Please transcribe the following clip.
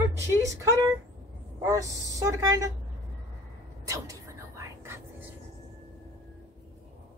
Cheese cutter, or sorta kinda. Don't even know why I got this.